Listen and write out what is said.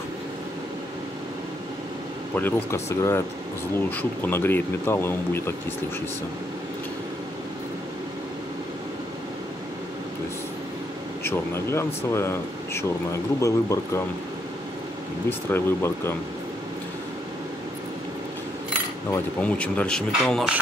Полировка сыграет злую шутку, нагреет металл, и он будет окислившийся. То есть черная глянцевая, черная грубая выборка, быстрая выборка. Давайте помучим дальше металл наш.